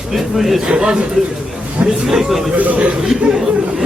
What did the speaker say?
Büyük projesi var.